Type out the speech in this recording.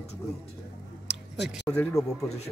To do it. Thank you. The leader of opposition.